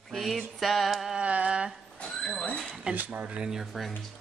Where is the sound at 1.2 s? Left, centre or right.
Right.